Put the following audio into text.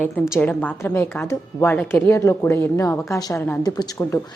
ప్రయత్నం చేయడం మాత్రమే కాదు, వాళ్ళ కెరియర్లో కూడా ఎన్నో అవకాశాలను అందిపుచ్చుకుంటూ.